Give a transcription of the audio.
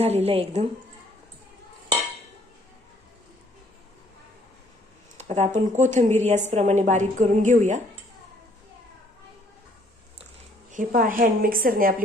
झालेलं आहे एकदम. आता आपण कोथिंबीर याचप्रमाणे बारीक करून घेऊया. हे पहा, हँड मिक्सरने आपली.